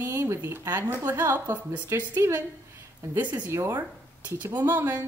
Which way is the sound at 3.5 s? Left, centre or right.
Right.